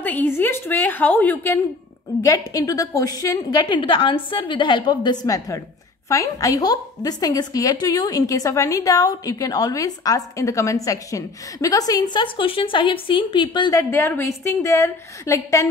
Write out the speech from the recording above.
The easiest way how you can get into the question, get into the answer with the help of this method. Fine. I hope this thing is clear to you. In case of any doubt, you can always ask in the comment section. Because in such questions, I have seen people that they are wasting their like 10